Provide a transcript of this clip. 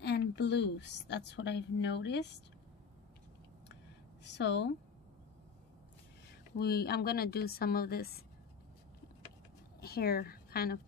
And blues. That's what I've noticed. So I'm gonna do some of this hair kind of.